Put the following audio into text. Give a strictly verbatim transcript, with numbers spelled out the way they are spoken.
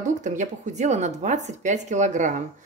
Продуктам я похудела на двадцать пять килограмм.